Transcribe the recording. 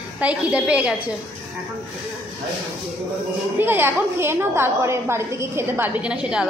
তাই খিদে পেয়ে গেছে। ঠিক আছে, এখন খেয়ে নাও, তারপরে বাড়িতে গিয়ে খেতে পারবে কিনা সেটা।